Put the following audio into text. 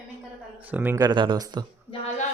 Swimming करत आलो असतो.